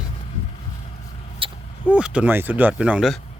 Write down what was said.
อู้ ต้นไม้สุดยอดพี่น้องเด้อ